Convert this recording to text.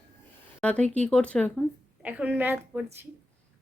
তাতে কি করছো এখন? এখন ম্যাথ পড়ছি।